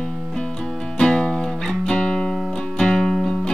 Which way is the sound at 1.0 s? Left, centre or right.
Centre.